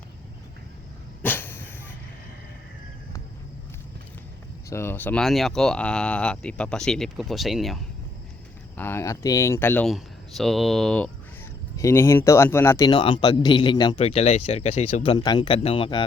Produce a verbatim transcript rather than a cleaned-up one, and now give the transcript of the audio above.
So samahan niyo ako at ipapasilip ko po sa inyo ang ating talong. So hinihintuan po natin, no, ang pagdilig ng fertilizer kasi sobrang tangkad ng maka.